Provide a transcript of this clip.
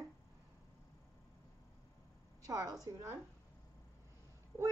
Charles Hudon.